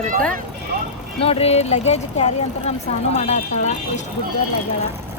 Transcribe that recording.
ಅದಕ್ಕೆ ನೋಡ್ರಿ, luggage carry ಅಂತ ನಮ್ಮ ಸಾನು ಮಾಡತ್ತಾಳ. ಎಷ್ಟು ಗುಡ್ ಗರ್ಲ್ ಆಗ್ಯಾಳ.